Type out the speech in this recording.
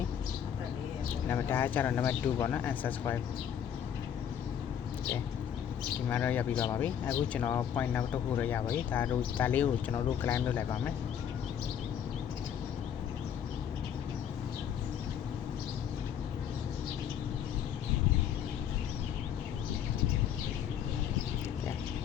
နံပါတ်ဒါကကျတော့နံပါတ်2ပေါ့နော် unsubscribe။ ကဲဒီမှာတော့ရပြီးသွားပါပြီ။အခုကျွန်တော် point နောက်တစ်ခုတော့ရပါပြီ။ဒါလေးကိုကျွန်တော်တို့ claim လုပ်လိုက်ပါမယ်။